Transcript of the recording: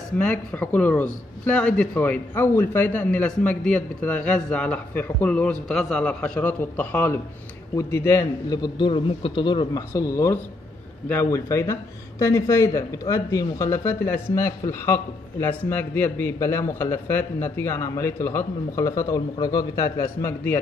الأسماك في حقول الرز لها عدة فوائد. أول فايدة إن الأسماك ديت بتتغذى على في حقول الأرز، بتتغذى على الحشرات والطحالب والديدان اللي ممكن تضر بمحصول الأرز، ده أول فايدة. تاني فايدة بتؤدي مخلفات الأسماك في الحقل، الأسماك ديت بيبقى لها مخلفات الناتجة عن عملية الهضم، المخلفات أو المخرجات بتاعة الأسماك ديت.